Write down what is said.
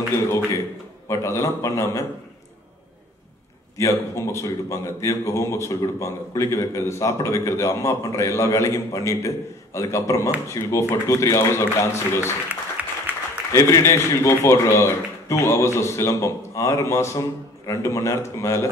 வந்து okay, but அதெல்லாம் பண்ணாம தியாவுக்கு ஹோம்ஒர்க் சொல்லி கொடுப்பாங்க, தேவுக்கு ஹோம்ஒர்க் சொல்லி கொடுப்பாங்க, குளிக்க வைக்கிறது, சாப்பிட வைக்கிறது, அம்மா பண்ற எல்லா வேலையும் பண்ணிட்டு அதுக்கப்புறமா she will go for 2-3 hours of dance rehearsal. Every day she will go for 2 hours of silambam. 6 மாசம் 2 மணி நேரத்துக்கு மேல.